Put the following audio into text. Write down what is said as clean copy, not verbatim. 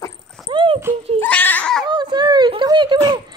Hey, Kinky. Oh, sorry. Come here, come here.